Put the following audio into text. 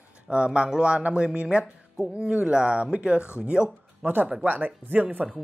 Màng loa 50 mm cũng như là mic khử nhiễu. Nói thật là các bạn đấy, riêng cái phần khung.